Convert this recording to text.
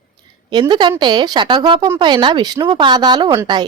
ఎందుకంటే శఠగోపం పైన విష్ణువు పాదాలు ఉంటాయి.